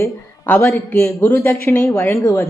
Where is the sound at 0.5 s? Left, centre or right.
Centre.